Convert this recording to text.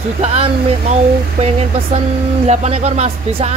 Jutaan mau pengen pesen 8 ekor Mas, bisa.